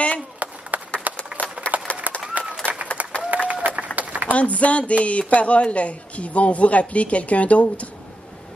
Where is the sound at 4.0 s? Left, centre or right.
Right.